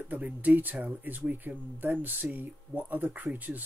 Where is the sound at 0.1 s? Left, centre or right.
Right.